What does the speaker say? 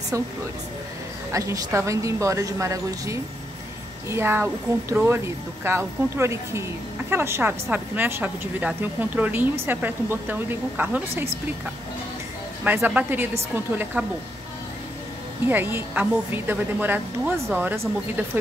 São flores. A gente estava indo embora de Maragogi e o controle do carro, o controle que... Aquela chave, sabe? Que não é a chave de virar. Tem um controlinho e você aperta um botão e liga o carro. Eu não sei explicar. Mas a bateria desse controle acabou. E aí, a Movida vai demorar 2 horas. A Movida foi